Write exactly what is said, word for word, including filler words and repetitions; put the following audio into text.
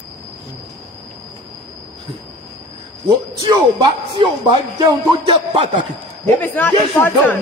Wo, tí ò bá tí ò bá jẹ́ ohun tó jẹ́ pàtàkì. Wo, If it's not Jésù gan ò important.